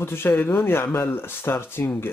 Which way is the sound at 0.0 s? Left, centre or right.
Left.